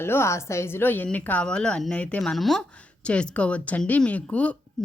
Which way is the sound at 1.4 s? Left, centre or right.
Centre.